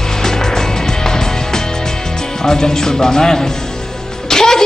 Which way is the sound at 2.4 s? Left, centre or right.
Left.